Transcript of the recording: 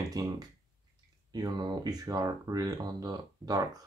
Thing, you know, if you are really on the dark.